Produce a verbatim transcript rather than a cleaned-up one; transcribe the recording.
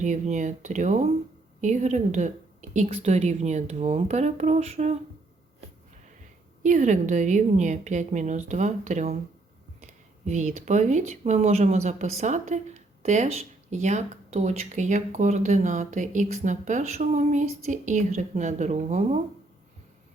Дорівнює трьом, y до, х дорівнює два, перепрошую, y дорівнює п'ять мінус два, три. Відповідь ми можемо записати теж як точки, як координати: х на першому місці, y на другому.